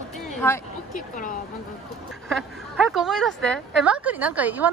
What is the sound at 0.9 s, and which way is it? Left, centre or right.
Speech, left.